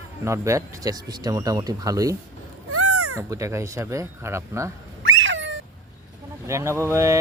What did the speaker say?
Not bad, chess পিসটা মোটামুটি ভালোই, 90 টাকা হিসাবে খারাপ না। গ্র্যান্ড নবাবের।